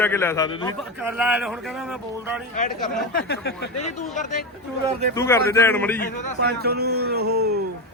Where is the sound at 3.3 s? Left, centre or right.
Left.